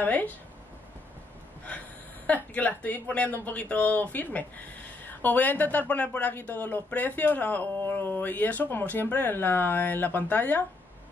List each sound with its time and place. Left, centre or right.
0.0 s speech: left
2.2 s speech: left